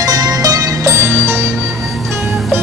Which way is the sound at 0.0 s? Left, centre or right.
Right.